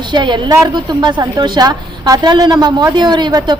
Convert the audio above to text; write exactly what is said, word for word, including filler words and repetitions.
ವಿಷಯ ಎಲ್ಲರಿಗೂ ತುಂಬಾ ಸಂತೋಷ. ಅದರಲ್ಲೂ ನಮ್ಮ ಮೋದಿಯವರು ಇವತ್ತು.